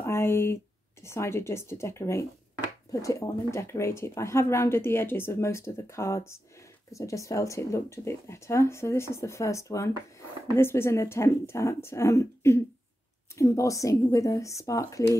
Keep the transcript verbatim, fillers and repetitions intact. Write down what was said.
I decided just to decorate, put it on and decorate it. I have rounded the edges of most of the cards because I just felt it looked a bit better. So this is the first one, and this was an attempt at um, embossing with a sparkly.